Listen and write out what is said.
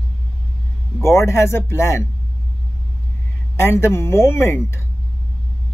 God has a plan. And the moment